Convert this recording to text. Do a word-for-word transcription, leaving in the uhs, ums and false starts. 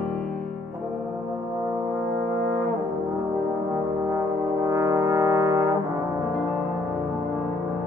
(no speech)